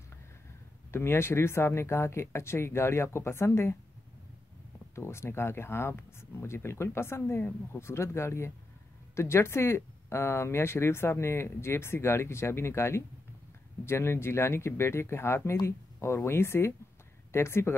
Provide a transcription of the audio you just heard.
तो मियाँ शरीफ साहब ने कहा कि अच्छा, ये गाड़ी आपको पसंद है? तो उसने कहा कि हाँ, मुझे बिल्कुल पसंद है, खूबसूरत गाड़ी है। तो झट से मियाँ शरीफ साहब ने जेब से गाड़ी की चाबी निकाली, जनरल जिलानी के बेटे के हाथ में दी और वहीं से टैक्सी पकड़।